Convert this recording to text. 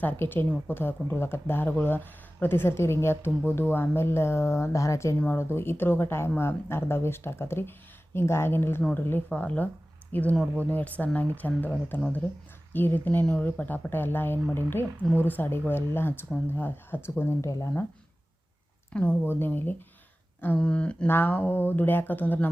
ಸಾರ್ಕೆ change ಮಾಡ್ಕೋತ ಹಾಕೊಂಡ್ರು ದಾರಗಳು ಪ್ರತಿ ಸರ್ತಿ ರಿಂಗ್ಯಾಗ ತುಂಬೋದು, ಆಮೇಲೆ ದಾರ ಚೇಂಜ್ ಮಾಡೋದು, ಈ ಥರ ಟೈಮ್ ಅರ್ಧ ವೇಸ್ಟ್ ಆಕತ್ರಿ. ಹಿಂಗಾಗೇನಿಲ್ಲ ನೋಡ್ರಿ ಇಲ್ಲಿ ಫಾಲ್ ಇದು ನೋಡ್ಬೋದು ನೀವು ಎಷ್ಟು ಚೆನ್ನಾಗಿ ಚಂದ ಬಂದೈತೆ ಅನ್ನೋದು ರೀ. ಈ ರೀತಿನೇ ನೋಡಿರಿ ಪಟ ಪಟ ಎಲ್ಲ ಏನು ಮಾಡೀನಿ ರೀ, ಮೂರು ಸಾಡಿಗಳೆಲ್ಲ ಹಚ್ಕೊಂಡೀನಿ ರೀ ಎಲ್ಲಾನ. ನೋಡ್ಬೋದು ನೀವು ಇಲ್ಲಿ. ನಾವು ದುಡಿಯಾಕತ್ತಂದ್ರೆ.